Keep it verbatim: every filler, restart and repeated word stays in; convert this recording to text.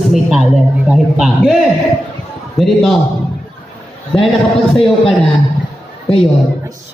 May talent kahit pa. Ge! Ganito. Dahil nakapagsayaw ka na, ngayon,